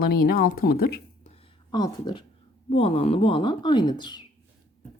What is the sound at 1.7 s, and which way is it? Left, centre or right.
Speech, centre.